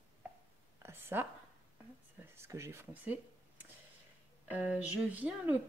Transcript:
À ça, c'est ce que j'ai froncé. Je viens le